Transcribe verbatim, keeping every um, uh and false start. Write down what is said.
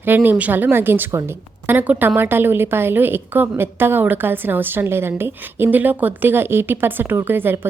రెండు నిమిషాలు మగ్గించుకోండి. మనకు టమాటాలు, ఉల్లిపాయలు ఎక్కువ మెత్తగా ఉడకాల్సిన అవసరం లేదండి. ఇందులో కొద్దిగా ఎయిటీ పర్సెంట్ ఉడికితే సరిపోతుంది.